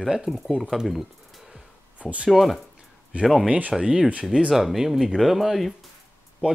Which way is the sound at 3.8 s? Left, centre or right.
Right.